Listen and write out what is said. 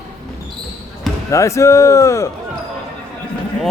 Nice!